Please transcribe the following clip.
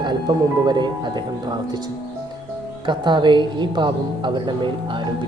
അല്പം മുമ്പ് വരെ അദ്ദേഹം പ്രാർത്ഥിച്ചു, കർത്താവെ, ഈ പാപം അവരുടെ മേൽ ആരോപിക്കരുത്.